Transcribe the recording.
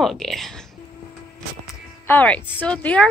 हो गए। Alright, so they are